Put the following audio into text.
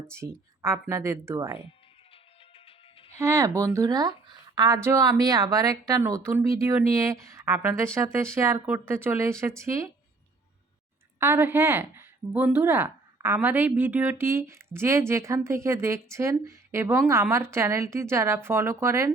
আছি আপনাদের দোয়ায়। হ্যাঁ বন্ধুরা, আজও আমি আবার একটা নতুন ভিডিও নিয়ে আপনাদের সাথে শেয়ার করতে চলে এসেছি। আর হ্যাঁ বন্ধুরা, আমার এই ভিডিওটি যে যেখান থেকে দেখছেন এবং আমার চ্যানেলটি যারা ফলো করেন।